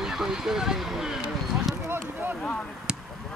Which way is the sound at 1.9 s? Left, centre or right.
Right.